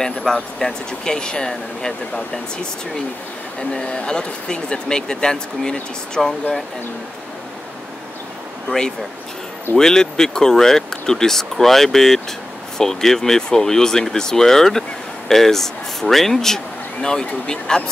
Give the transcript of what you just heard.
About dance education, and we had about dance history, and a lot of things that make the dance community stronger and braver. Will it be correct to describe it, forgive me for using this word, as fringe? No, it will be